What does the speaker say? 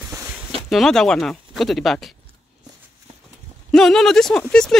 No, not that one now. Go to the back. No, no, no, this one. Please, please.